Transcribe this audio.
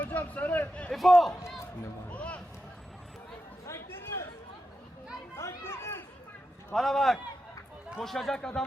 Hocam sarı. Efo. Bana bak. Koşacak adam.